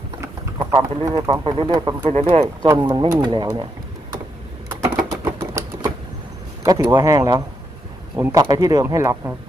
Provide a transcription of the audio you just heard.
ก็ปั๊มไปเรื่อยๆปั๊มไปเรื่อยๆปั๊มไปเรื่อยๆจนมันไม่มีแล้วเนี่ย ก็ถือว่าแห้งแล้ว หมุนกลับไปที่เดิมให้รับนะครับ